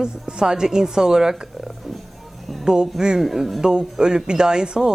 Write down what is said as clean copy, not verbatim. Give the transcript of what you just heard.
Sadece insan olarak doğup ölüp bir daha insan.